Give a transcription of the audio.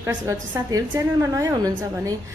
Request गर्छु साथीहरू, च्यानलमा नयाँ हुनुहुन्छ भने।